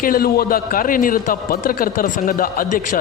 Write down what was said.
ಕೇಳಲು ಹೋದ ಕಾರ್ಯನಿರತ ಪತ್ರಕರ್ತರ ಸಂಘದ ಅಧ್ಯಕ್ಷ.